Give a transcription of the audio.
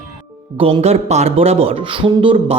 গঙ্গার পার বরাবর সুন্দর।